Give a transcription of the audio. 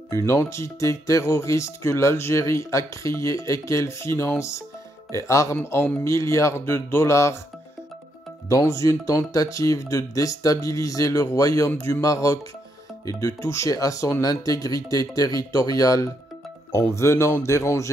Une entité terroriste que l'Algérie a créée et qu'elle finance et arme en milliards de dollars dans une tentative de déstabiliser le royaume du Maroc et de toucher à son intégrité territoriale en venant déranger.